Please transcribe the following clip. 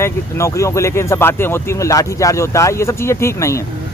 कि नौकरियों को लेकर इन सब बातें होती हैं, लाठी चार्ज होता है, ये सब चीज़ें ठीक नहीं है।